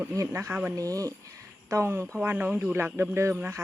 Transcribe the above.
ดหงิดนะคะ วันนี้ ต้องเพราะว่าน้องอยู่หลักเดิมๆนะคะ